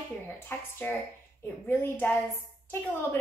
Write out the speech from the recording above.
Your hair texture. It really does take a little bit